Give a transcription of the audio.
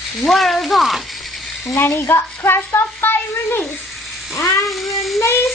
Whirls off. And then he got crashed off by Renice. And Renice.